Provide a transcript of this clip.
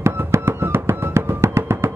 (no speech)